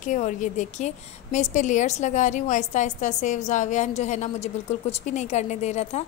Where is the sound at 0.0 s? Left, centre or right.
Left.